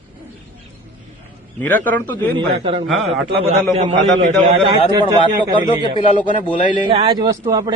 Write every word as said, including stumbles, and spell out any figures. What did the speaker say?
નિરાકરણ તો જોઈએ ને ભાઈ. હા, આટલા બધા લોકો ખાધા પીધા વગર. સારું, પણ વાત તો કરજો કે પેલા લોકોને બોલાવી લે. આ જ વસ્તુ આપણે.